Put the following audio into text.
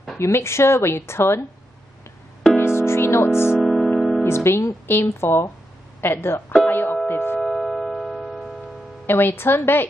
You make sure when you turn, these three notes is being aimed for at the higher octave. And when you turn back,